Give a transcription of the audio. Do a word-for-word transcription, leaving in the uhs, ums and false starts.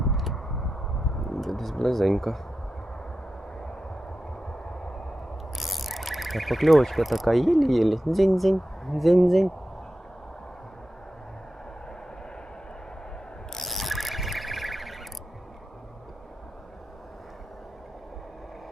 Десь близенько. Та покльовочка така еле-еле. Дзинь-дзинь, дзинь-дзинь.